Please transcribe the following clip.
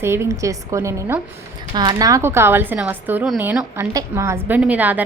Saving చేసుకొని నేను నాకు కావాల్సిన వస్తువులు నేను అంటే మా హస్బెండ్ మీద.